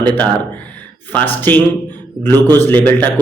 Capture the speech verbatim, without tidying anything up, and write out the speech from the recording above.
তার fasting glucose লেভেলটা।